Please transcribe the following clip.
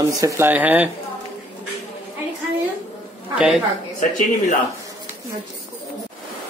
से फ्लाई है क्या? सच्ची नहीं मिला।